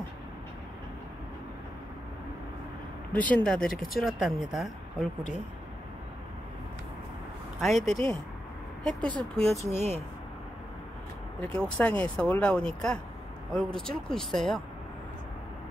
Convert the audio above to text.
루신다도 이렇게 줄었답니다. 얼굴이. 아이들이 햇빛을 보여주니 이렇게 옥상에서 올라오니까 얼굴이 줄고 있어요.